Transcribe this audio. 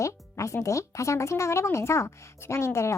말씀들 다시 한번 생각을 해보면서 주변인들을.